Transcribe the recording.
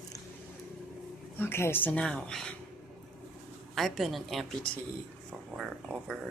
Okay, so now, I've been an amputee for over